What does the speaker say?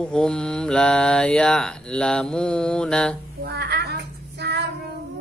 La ya'lamuna. Wa.